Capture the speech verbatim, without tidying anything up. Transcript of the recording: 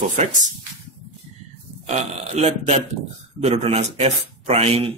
Of x. Uh, let that be written as f prime.